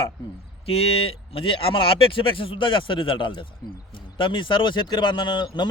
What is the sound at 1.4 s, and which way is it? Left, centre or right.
Speech, left.